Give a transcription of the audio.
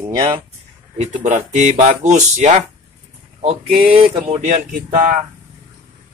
Itu berarti bagus ya. Oke, kemudian kita